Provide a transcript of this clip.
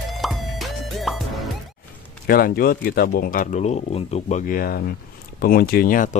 Oke, lanjut kita bongkar dulu untuk bagian penguncinya atau